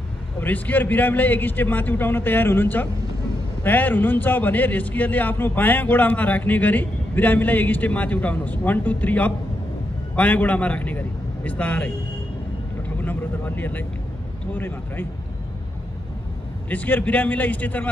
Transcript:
अब रेस्क्युअर बिरामीलाई एक स्टेप माथि उठाउन तयार हुनुहुन्छ? तयार हुनुहुन्छ भने रेस्क्युअरले आफ्नो बायाँ गोडामा राख्ने गरी बिरामीलाई एक स्टेप माथि उठाउनुहोस्। 1 2 3 अप, बायाँ गोडामा राख्ने गरी बिस्तारै। ठकुर नम्बर अलि यसलाई थोरै मात्र है। रेस्क्युअर बिरामीलाई स्ट्रेचरमा।